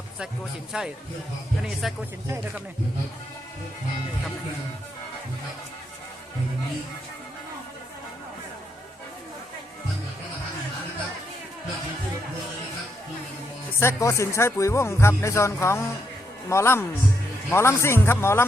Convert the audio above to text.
แซกโกสินชัย อันนี้แซกโกสินชัยนะครับนี่ นี่ครับ แซกโกสินชัยปุ๋ยวงครับในโซนของหมอลำซิ่งครับหมอลำ